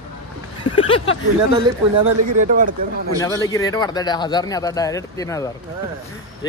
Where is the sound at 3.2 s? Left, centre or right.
Centre.